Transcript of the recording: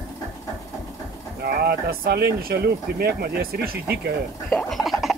Ja, das saarländische Luft, die merkt man, die ist richtig dick, ey.